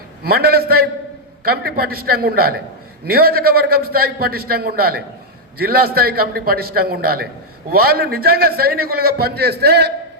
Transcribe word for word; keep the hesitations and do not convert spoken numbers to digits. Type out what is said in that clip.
మండల స్థాయి కమిటీ పటిష్టంగా ఉండాలి, నియోజకవర్గం స్థాయి పటిష్టంగా ఉండాలి, జిల్లా స్థాయి కమిటీ పటిష్టంగా ఉండాలి. వాళ్ళు నిజంగా సైనికులుగా పనిచేస్తే.